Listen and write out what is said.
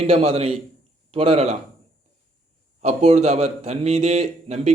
மீண்டும் அதனை தொடரலாம். அப்பொழுது அவர் தன்மீதே நம்பிக்கை.